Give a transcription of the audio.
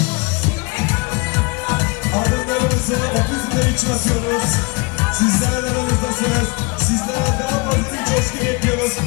Adımlarımızı otizmler için atıyoruz. Sizler de aramızdasınız. Sizlere daha fazla bir coşku bekliyoruz.